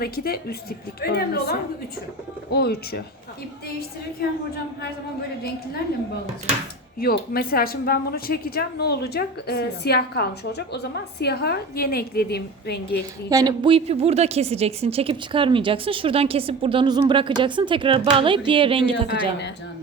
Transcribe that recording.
De üst iplik örmesi. Önemli olan bu üçü. O üçü. İp değiştirirken hocam her zaman böyle renklilerle mi bağlayacağız? Yok. Mesela şimdi ben bunu çekeceğim. Ne olacak? Siyah kalmış olacak. O zaman siyaha yeni eklediğim rengi ekleyeceğim. Yani bu ipi burada keseceksin. Çekip çıkarmayacaksın. Şuradan kesip buradan uzun bırakacaksın. Tekrar bağlayıp diğer rengi takacaksın. Aynen.